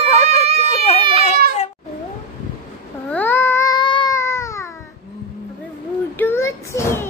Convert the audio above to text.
আমি বুটু।